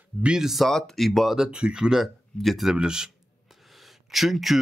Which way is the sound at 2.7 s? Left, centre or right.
Centre.